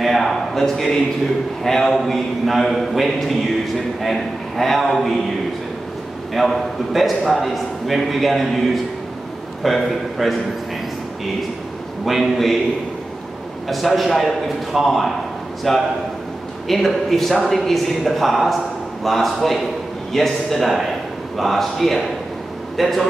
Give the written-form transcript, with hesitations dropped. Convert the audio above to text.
Now, let's get into how we know when to use it and how we use it. Now, the best part is when we're going to use perfect present tense is when we associate it with time. So, if something is in the past, last week, yesterday, last year, that's